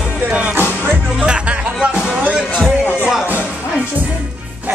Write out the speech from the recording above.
Bring the money back, watch the hood change.